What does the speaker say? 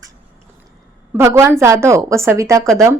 भगवान जाधव व सविता कदम.